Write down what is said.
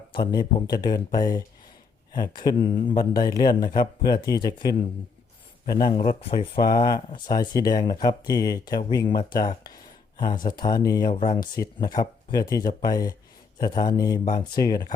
ตอนนี้ผมจะเดินไป ขึ้นบันไดเลื่อนนะครับ เพื่อที่จะขึ้น ไปนั่งรถไฟฟ้าสายสีแดงนะครับ ที่จะวิ่งมาจาก สถานีรังสิตนะครับ เพื่อที่จะไปสถานีบางซื่อนะครับ